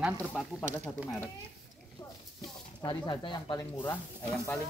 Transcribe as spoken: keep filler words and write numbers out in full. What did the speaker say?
Jangan terpaku pada satu merek. Cari saja yang paling murah, eh, yang paling.